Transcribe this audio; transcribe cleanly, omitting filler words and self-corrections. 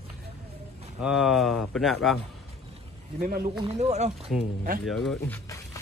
Ah, penat bang. Dia memang lurus ni tu. Ya kot.